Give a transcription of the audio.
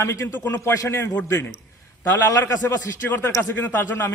আমি কিন্তু কোনো পয়সা নিয়ে আমি ভোট দিইনি, তাহলে আল্লাহর কাছে বা সৃষ্টিকর্তার কাছে কিন্তু তার জন্য আমি।